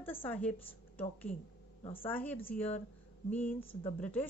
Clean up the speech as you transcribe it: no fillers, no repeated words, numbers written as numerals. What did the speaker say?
The Sahibs talking? Now Sahibs here means the British.